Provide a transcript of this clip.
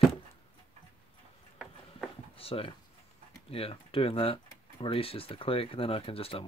So yeah, doing that releases the click, and then I can just